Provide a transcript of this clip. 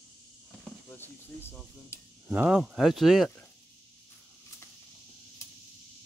Unless you see something. No, that's it.